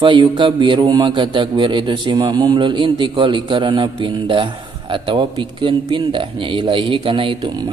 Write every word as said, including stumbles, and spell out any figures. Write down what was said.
Fayukabiru maka takbir itu si makmum lil intiqali karena pindah atawa pikeun pindahnya ilaihi kana itu.